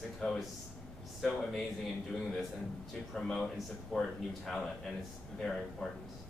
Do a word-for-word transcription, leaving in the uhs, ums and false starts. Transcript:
Mexico is so amazing in doing this and to promote and support new talent, and it's very important.